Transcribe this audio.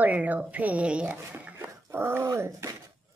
Lo phir. Oh.